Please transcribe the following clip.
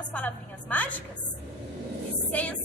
As palavrinhas mágicas? Licença.